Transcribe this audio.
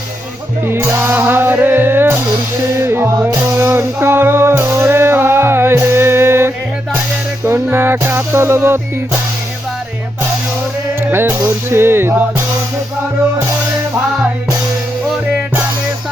আহারে মুর্শিদ ভজন করো রে ভাই রে। কন্যা কাতলবতী মুর্শিদ। ওরে ডালে।